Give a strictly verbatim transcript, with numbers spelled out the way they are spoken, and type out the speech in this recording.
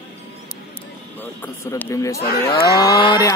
बहुत खूबसूरत बिमलेश और।